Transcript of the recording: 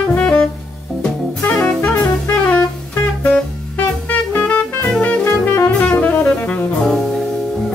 (no speech)